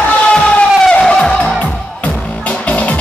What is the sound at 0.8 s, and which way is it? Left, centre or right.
Music, centre.